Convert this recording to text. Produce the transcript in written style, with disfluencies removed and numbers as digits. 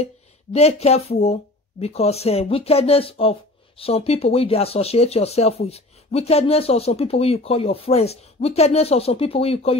Dey careful o, because wickedness of some people wey you dey associate yourself with, wickedness of some people wey you call your friends, wickedness of some people wey you call.